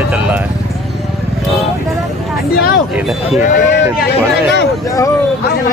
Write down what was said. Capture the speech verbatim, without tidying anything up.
चल रहा है। और ये देखिए दुकान है।